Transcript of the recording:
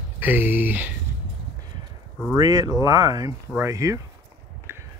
A red lime right here.